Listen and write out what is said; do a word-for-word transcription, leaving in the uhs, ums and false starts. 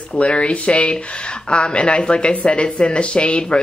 Glittery shade, um, and I like I said, it's in the shade Rose.